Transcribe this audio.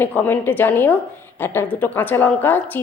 কমেন্টে জানিও। একটা দুটো কাঁচা লঙ্কা।